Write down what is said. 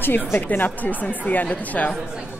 Chief Vic been up to since the end of the show?